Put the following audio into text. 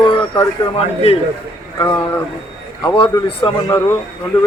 కార్యక్రమానికి అవార్డులు ఇస్తామన్నారు.